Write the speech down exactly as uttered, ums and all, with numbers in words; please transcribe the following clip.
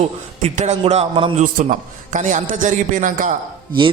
తిట్టడం కూడా మనం చూస్తున్నాం. కానీ అంత జరిగిపోయినాక ఏ.